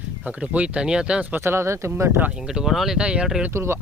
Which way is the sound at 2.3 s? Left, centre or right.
Centre.